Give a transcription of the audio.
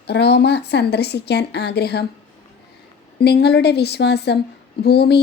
റോമ സന്ദർശിക്കാൻ ആഗ്രഹം? നിങ്ങളുടെ വിശ്വാസം ഭൂമി.